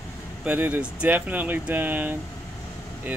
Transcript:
But it is definitely done.